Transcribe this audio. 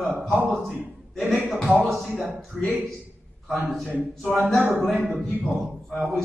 Policy. They make the policy that creates climate change. So I never blame the people. I always